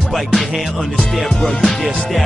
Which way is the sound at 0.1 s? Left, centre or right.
Centre.